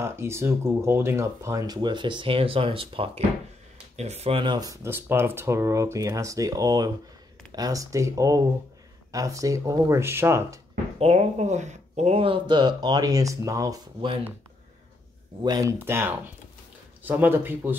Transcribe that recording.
Izuku holding a punch with his hands on his pocket in front of the spot of Todoroki as they all were shocked. All of the audience mouth went down. Some of the people